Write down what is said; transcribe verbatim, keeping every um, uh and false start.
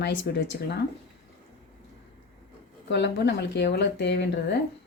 Ice speed வச்சுக்கலாம். குழம்பு நம்மளுக்கு எவ்வளோ தேவைன்றதை.